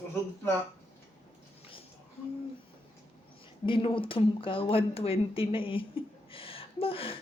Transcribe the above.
Busog na. Ginutom ka, 1:20 na eh. Ba?